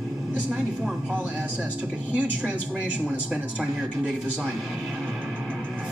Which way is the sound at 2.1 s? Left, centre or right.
Right.